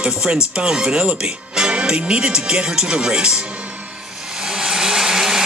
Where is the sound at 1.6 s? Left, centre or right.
Right.